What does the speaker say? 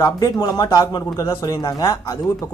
Update மூலமா dark mode கொடுக்கறதா சொல்லியிருந்தாங்க. அதுவும் இப்போ.